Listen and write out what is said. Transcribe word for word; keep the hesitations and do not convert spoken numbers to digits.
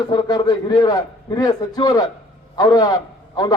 ಸರ್ಕಾರದ ಹಿರಿಯರ ಹಿರಿಯ ಸಚಿವರ ಅವರ ಒಂದು.